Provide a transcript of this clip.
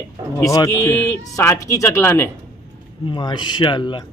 इसकी 7 की चकलान है। माशाअल्लाह।